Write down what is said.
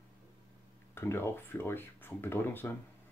Könnte auch für euch von Bedeutung sein.